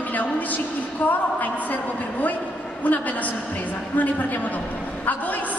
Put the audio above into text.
2011 il coro ha in serbo per voi una bella sorpresa, ma ne parliamo dopo. A voi.